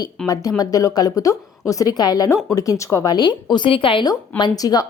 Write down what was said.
మధ్య మధ్యలో కలుపుతూ ఉసిరికాయలను ఉడికించుకోవాలి. ఉసిరికాయలు మంచిగా